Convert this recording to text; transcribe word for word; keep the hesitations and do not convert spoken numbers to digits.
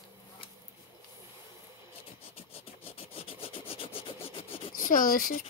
So this is